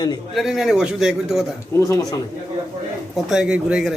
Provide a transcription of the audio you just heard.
প্লেটে নিয়ে অসুবিধা, একই তো কথা। কোনো সমস্যা নেই। কথা একই ঘুরে ঘুরে।